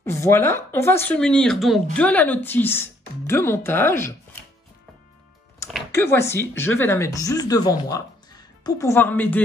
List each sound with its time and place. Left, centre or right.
0.0 s speech: centre
5.9 s speech: centre